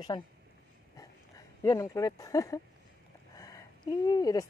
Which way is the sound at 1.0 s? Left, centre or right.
Centre.